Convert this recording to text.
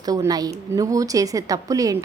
ఉన్నాయి. నువ్వు చేసే తప్పులు ఏంటో.